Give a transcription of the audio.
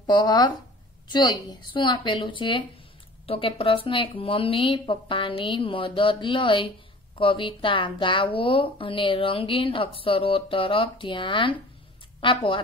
પર જોઈએ. શું આપેલું છે? તો કે પ્રશ્ન 1, મમ્મી પપ્પાની મદદ લઈ કવિતા ગાવો અને રંગીન અક્ષરો તરફ ધ્યાન આપો.